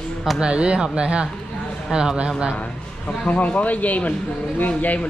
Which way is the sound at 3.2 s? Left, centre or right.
Left.